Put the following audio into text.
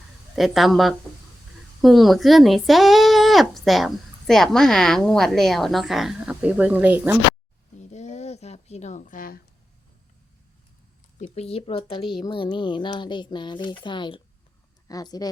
แต่ตำบักหุ่งเมื่อคืนนี่แซ่บแซ่บแซ่บมาหางวดแล้วเนาะค่ะ เอาไปเบิ่งเลขนำ นี่เด้อค่ะ พี่น้องค่ะ สิไปหยิบลอตเตอรี่มื้อนี้เนาะ เลขหน้าเลขท้าย อาจสิได้